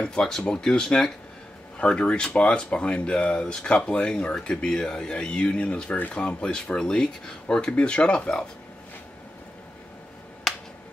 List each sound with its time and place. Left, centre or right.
0.0 s speech: centre
1.8 s speech: left
10.5 s finger snapping: centre